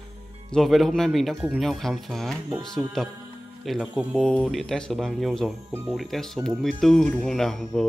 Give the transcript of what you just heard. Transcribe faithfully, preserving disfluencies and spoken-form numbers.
Rồi, vậy là hôm nay mình đã cùng nhau khám phá bộ sưu tập. Đây là combo đĩa test số bao nhiêu rồi? Combo đĩa test số bốn mươi tư đúng không nào? Với